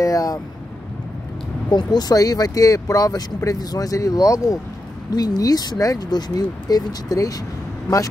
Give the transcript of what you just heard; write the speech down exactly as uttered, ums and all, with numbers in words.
Concurso aí vai ter provas com previsões ali logo no início, né, de dois mil e vinte e três, mas